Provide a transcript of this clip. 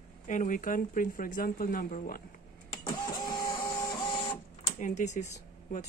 And we can print, for example, number 1. And this is what